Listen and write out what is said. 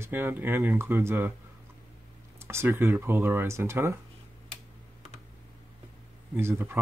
Band and includes a circular polarized antenna. These are the